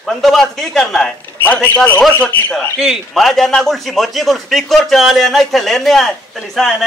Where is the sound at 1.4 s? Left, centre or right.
Left.